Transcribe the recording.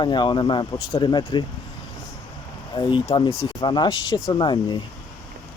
One mają po 4 metry i tam jest ich 12 co najmniej.